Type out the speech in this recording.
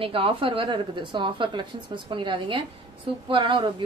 இன்னைக்கு ஆஃபர் வேற இருக்குது. So offer collections miss பண்ணிடாதீங்க. சூப்பரான ஒரு.